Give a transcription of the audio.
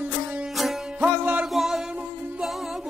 Dağlar qoynunda.